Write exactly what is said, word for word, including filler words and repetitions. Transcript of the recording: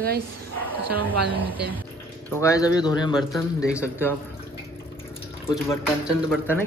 Guys तो चलो बाद में मिलते हैं। तो गाइस अभी धो रहे हैं बर्तन, देख सकते हो आप, कुछ बर्तन, चंद बर्तन है।